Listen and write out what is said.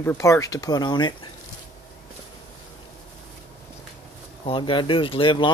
Parts to put on it. All I gotta do is live long.